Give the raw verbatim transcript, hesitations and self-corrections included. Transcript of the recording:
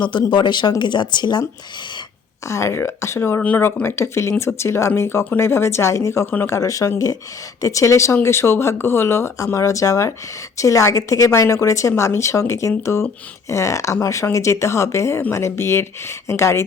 নতুন বরের সঙ্গে যাচ্ছিলাম। আর আসলে ওর অন্যরকম একটা ফিলিংস হচ্ছিলো। আমি কখনো এভাবে যাইনি কখনো কারোর সঙ্গে। তো ছেলের সঙ্গে সৌভাগ্য হলো আমারও যাওয়ার। ছেলে আগের থেকে বায়না করেছে মামির সঙ্গে কিন্তু আমার সঙ্গে যেতে হবে, মানে বিয়ের গাড়ি।